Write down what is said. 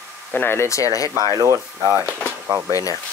Cái này lên xe là hết bài luôn. Rồi, qua một bên nè.